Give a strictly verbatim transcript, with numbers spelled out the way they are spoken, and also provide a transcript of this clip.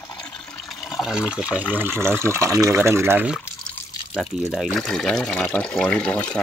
डालने से पहले हम थोड़ा इसमें पानी वगैरह मिला दें ताकि ये डाइल्यूट हो जाए। और हमारे पास पौधे बहुत सारे।